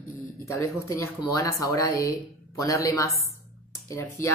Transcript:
Y tal vez vos tenías como ganas ahora de ponerle más energía.